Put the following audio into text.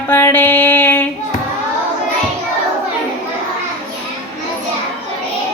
પડે.